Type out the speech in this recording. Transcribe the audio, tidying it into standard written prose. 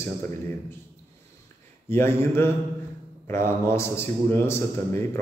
60 milímetros. E ainda, para a nossa segurança também, para